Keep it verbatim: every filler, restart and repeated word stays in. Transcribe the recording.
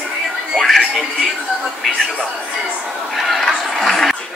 Больше детей, меньше налогов.